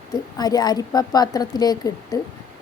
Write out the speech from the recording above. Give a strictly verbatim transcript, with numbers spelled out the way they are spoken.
അരി അരിപ്പ പാത്രത്തിലേക്കിട്ട്.